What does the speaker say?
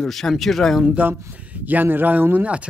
Şəmkir rayonunda, yəni rayonun ətrafı.